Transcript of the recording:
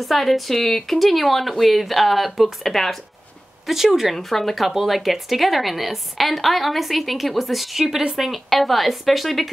Decided to continue on with books about the children from the couple that gets together in this. And I honestly think it was the stupidest thing ever, especially because